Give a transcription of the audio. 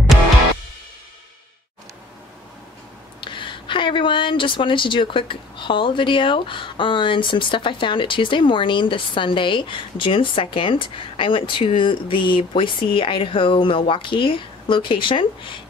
Hi everyone, just wanted to do a quick haul video on some stuff I found at Tuesday morning this Sunday, June 2nd. I went to the Boise, Idaho, Milwaukie location.